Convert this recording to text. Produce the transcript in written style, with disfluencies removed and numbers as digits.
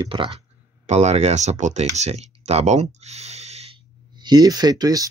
Para largar essa potência aí, tá bom? E feito isso,